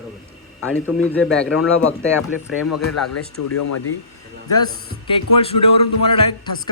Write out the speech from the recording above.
आणि तुम्ही जे बॅकग्राऊंडला बघताय, आपले फ्रेम वगैरे लागले स्टुडिओमध्ये. जस्ट केकवर्ल्ड स्टुडिओवरून तुम्हाला डायरेक्ट ठसका.